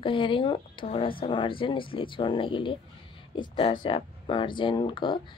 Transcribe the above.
कह रही हूँ थोड़ा सा मार्जिन इसलिए छोड़ने के लिए। इस तरह से आप मार्जिन को।